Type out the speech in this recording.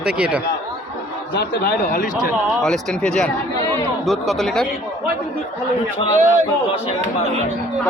কি এটা? যাতে ভাই হলস্টেইন। Holstein Friesian. দুধ কত লিটার? 10, 11, 12।